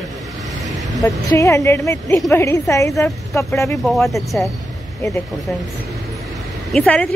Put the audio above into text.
But 300 में इतनी बड़ी साइज और कपड़ा भी बहुत अच्छा है। ये देखो फ्रेंड्स, ये सारे।